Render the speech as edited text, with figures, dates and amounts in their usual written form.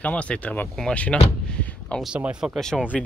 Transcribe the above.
Cam asta e treaba cu mașina. Am vrut să mai fac așa un video.